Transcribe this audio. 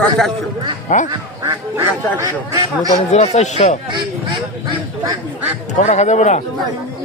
হ্যাঁ, জোড়া 400। কম রাখা যাবে না?